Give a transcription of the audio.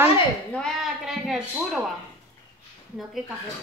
No voy a creer que es puro, va. No, que café.